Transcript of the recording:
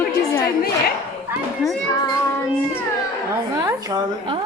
Güzel. There. And Var.